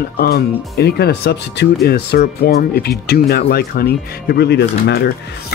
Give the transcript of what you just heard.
Any kind of substitute in a syrup form, if you do not like honey, it really doesn't matter.